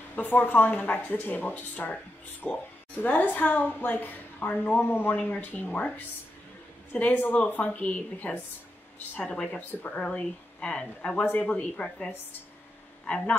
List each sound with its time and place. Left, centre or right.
0.1 s a woman's voice: left
5.1 s a woman's voice: left